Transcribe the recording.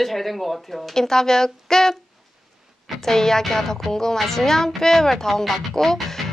잘 된 것 같아요. 인터뷰 끝! 제 이야기가 더 궁금하시면 뾰앱을 다운받고.